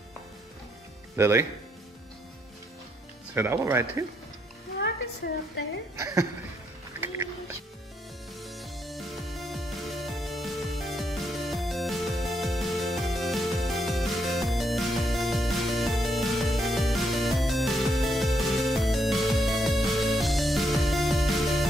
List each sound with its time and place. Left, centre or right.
1.1 s speech: centre
3.3 s speech: centre
5.2 s a woman's voice: left
5.9 s speech: centre
7.0 s a sound: centre
8.4 s music: centre